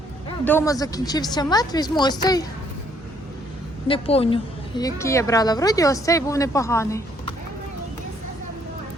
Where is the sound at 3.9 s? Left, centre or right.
Centre.